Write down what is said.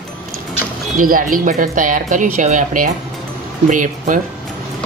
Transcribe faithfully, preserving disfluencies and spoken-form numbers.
જે garlic butter તૈયાર કર્યું છે, હવે આપણે આ બ્રેડ પર.